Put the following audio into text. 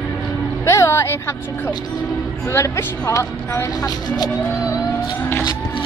We are in Hampton Court. We were at Bushy Park, now in Hampton Court.